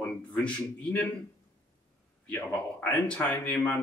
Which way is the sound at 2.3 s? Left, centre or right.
Left.